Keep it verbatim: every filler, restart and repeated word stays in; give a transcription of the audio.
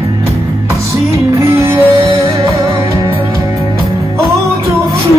See me, oh, don't you?